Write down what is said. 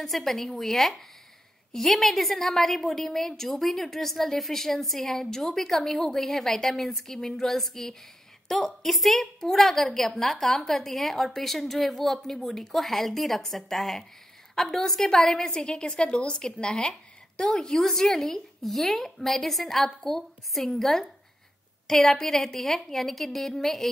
से बनी हुई है। ये मेडिसिन हमारी बॉडी में जो भी न्यूट्रिशनल डेफिशिएंसी है, जो भी कमी हो गई है विटामिन्स की, मिनरल्स की, तो इसे पूरा करके अपना काम करती है और पेशेंट जो है वो अपनी बॉडी को हेल्दी रख सकता है। अब डोज के बारे में सीखें कि इसका डोज कितना है। तो यूजुअली ये मेडिसिन आपको सिंगल थेरापी रहती है, यानी कि दिन में।